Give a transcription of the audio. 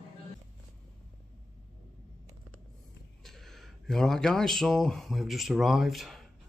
Alright guys, so we've just arrived.